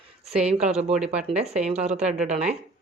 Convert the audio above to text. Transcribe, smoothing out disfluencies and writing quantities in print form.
Same colour body പാർട്ടിന്റെ same colour thread ഇടണേ.